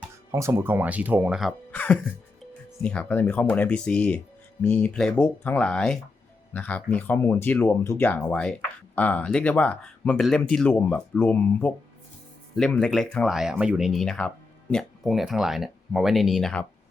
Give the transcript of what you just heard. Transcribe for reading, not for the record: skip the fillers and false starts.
ห้องสมุดของหวังชีทงนะครับ นี่ครับก็จะมีข้อมูล NPC มี Playbook ทั้งหลาย นะครับ มีข้อมูลที่รวมทุกอย่างเอาไว้ เรียกได้ว่ามันเป็นเล่มที่รวมแบบรวมพวก เล่มเล็ก ๆ ทั้งหลายอะมาอยู่ในนี้นะครับ เนี่ยพวกเนี้ยทั้งหลายเนี่ยมาไว้ในนี้นะครับ